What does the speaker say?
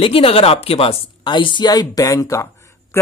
लेकिन अगर आपके पास आईसीआईसीआई बैंक का